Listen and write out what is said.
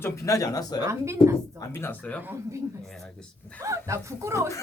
좀 빛나지 않았어요? 안 빛났어. 안 빛났어요? 안 빛났어. 예, 알겠습니다. 나 부끄러웠어.